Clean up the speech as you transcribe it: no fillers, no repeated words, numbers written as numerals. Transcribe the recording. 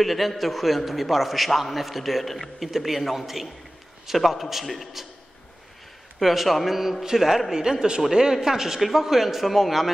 Det inte skönt om vi bara försvann efter döden, inte blev någonting. Så det bara tog slut. Och jag sa, men tyvärr blir det inte så. Det kanske skulle vara skönt för många, men